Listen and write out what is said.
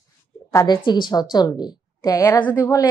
তাদের চিকিৎসাও চলবে। তো এরা যদি বলে।